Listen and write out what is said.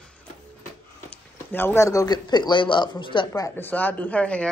Now we got to go pick Layla up from step practice, so I do her hair.